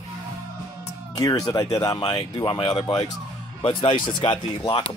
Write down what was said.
gears that I did on my other bikes. But it's nice, it's got the lockable.